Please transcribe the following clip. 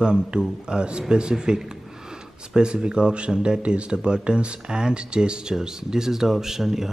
Come to a specific option, that is the buttons and gestures. This is the option you